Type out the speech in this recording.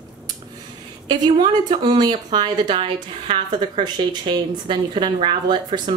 If you wanted to only apply the dye to half of the crochet chain, so then you could unravel it for some